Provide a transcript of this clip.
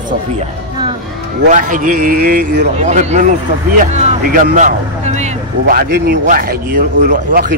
الصفيح. واحد يروح واخد منه الصفيح يجمعه. تمام. وبعدين واحد يروح واخد.